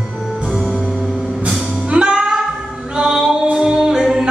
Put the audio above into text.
My lonely